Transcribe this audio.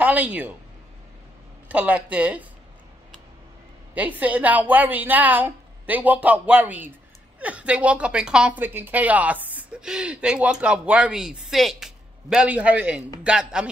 Telling you, collective. They sitting down worried now. They woke up worried. They woke up in conflict and chaos. They woke up worried, sick, belly hurting. I'm